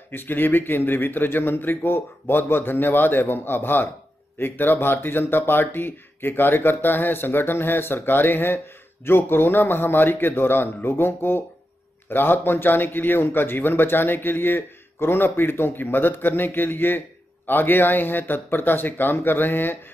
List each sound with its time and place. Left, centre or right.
0.1 s speech: left